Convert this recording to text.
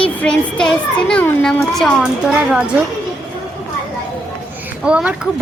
এই ফ্রেন্ডসটা এসছে না, ওর নাম হচ্ছে অন্তরা রজক। ও আমার খুব।